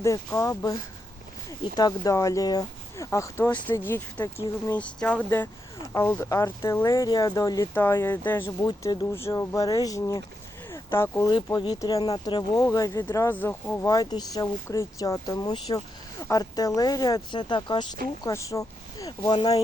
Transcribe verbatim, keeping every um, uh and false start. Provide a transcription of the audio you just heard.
Каби і так далі. А хто сидить в таких місцях, де ал- артилерія долітає, теж будьте дуже обережні. Та коли повітряна тривога, відразу ховайтеся в укриття, тому що артилерія — це така штука, що вона.